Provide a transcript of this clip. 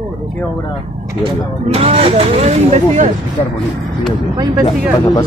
¿De qué obra? No, voy a investigar. Voy a investigar.